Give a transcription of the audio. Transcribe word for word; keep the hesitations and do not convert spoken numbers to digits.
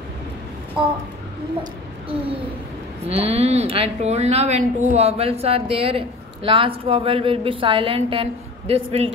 O M E. Hmm, I told now when two vowels are there, last vowel will be silent and this will.